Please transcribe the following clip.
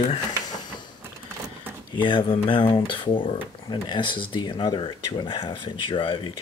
You have a mount for an SSD, another 2.5-inch drive. You